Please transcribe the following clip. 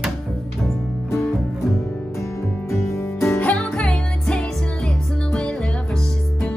I'm craving the taste of your lips and the way love rushes through.